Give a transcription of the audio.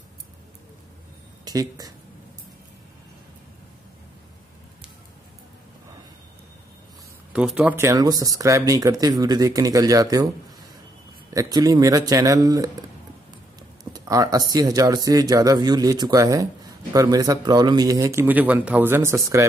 ठीक दोस्तों, आप चैनल को सब्सक्राइब नहीं करते, वीडियो देख के निकल जाते हो। एक्चुअली मेरा चैनल 80,000 से ज़्यादा व्यू ले चुका है, पर मेरे साथ प्रॉब्लम ये है कि मुझे 1000 सब्सक्राइब।